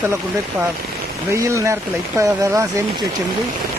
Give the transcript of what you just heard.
கொண்டு இப்போ வெயில் நேரத்தில் இப்போ அதெல்லாம் சேமித்து வச்சிருந்து.